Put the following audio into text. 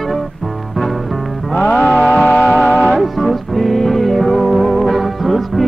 Ai, suspiro, suspiro.